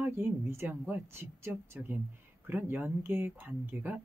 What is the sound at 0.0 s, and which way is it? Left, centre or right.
Speech, right.